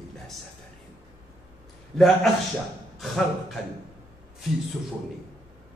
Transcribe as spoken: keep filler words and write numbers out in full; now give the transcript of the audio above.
إلى سفر، لا أخشى خرقا في سفني.